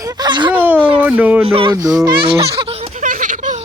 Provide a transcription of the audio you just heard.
No, no, no, no.